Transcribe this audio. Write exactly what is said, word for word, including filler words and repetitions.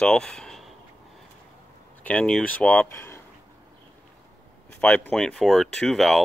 Self, can you swap five point four two valve?